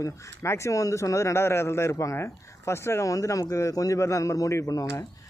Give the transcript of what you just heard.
Maximum வந்து சொன்னது ரெண்டாவது ரகத்தில் தான் இருப்பாங்க. ஃபஸ்ட் ரகம் வந்து நமக்கு கொஞ்சம் பேர் தான் அந்த மாதிரி மோட்டிவேட் பண்ணுவாங்க.